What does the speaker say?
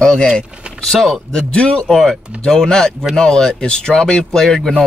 Okay, so the Do or Donut granola is strawberry flavored granola.